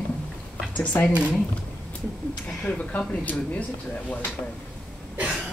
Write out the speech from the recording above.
It's exciting to me. I could have accompanied you with music to that water break.